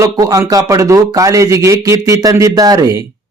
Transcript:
ಅಂಕ ಪಡೆದು ಕಾಲೇಜಿಗೆ ಕೀರ್ತಿ ತಂದಿದ್ದಾರೆ.